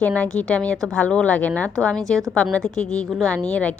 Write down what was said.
কেনা ঘিটা আমি এত ভালোও লাগে না। তো আমি যেহেতু পাবনা থেকে ঘিগুলো আনিয়ে রাখি।